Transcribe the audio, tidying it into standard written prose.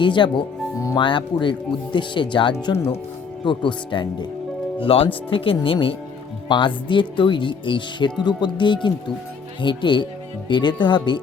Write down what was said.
যাব মায়াপুরের উদ্দেশ্যে যাওয়ার জন্য টোটো স্ট্যান্ডে। লঞ্চ থেকে নেমে বাঁশ দিয়ে তৈরি এই সেতুর উপর দিয়েই কিন্তু হেঁটে বেরোতে হবে।